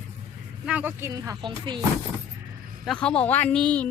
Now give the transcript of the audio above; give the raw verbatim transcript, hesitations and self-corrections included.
เน่าก็กินค่ะของฟรี แล้วเขาบอกว่านี่